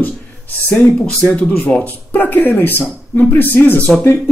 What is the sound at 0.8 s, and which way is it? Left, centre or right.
Speech, centre.